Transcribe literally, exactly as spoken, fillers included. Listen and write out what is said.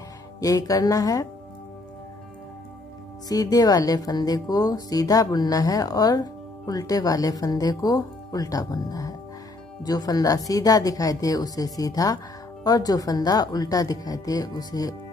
यही करना है। सीधे वाले फंदे को सीधा बुनना है और उल्टे वाले फंदे को उल्टा बुनना है। जो फंदा सीधा दिखाई दे उसे सीधा और जो फंदा उल्टा दिखाई दे उसे।